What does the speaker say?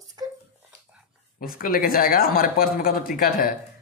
उसको लेके जाएगा। हमारे पर्स में का तो टिकट है।